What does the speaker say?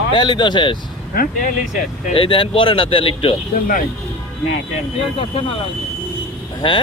তেলই তো শেষ। হ্যাঁ? তেলই শেষ। এই দেখেন পরে না তেল একটু। তেল নাই। না, তেল। হ্যাঁ।